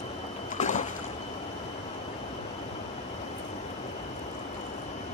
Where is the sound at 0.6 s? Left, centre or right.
Left.